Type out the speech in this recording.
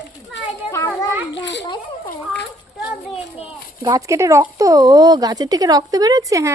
গাছ কেটে রক্ত, ও গাছের থেকে রক্ত বেরোচ্ছে। হ্যাঁ।